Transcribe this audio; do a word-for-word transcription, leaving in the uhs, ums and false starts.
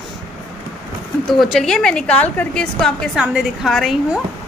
तो चलिए मैं निकाल करके इसको आपके सामने दिखा रही हूँ।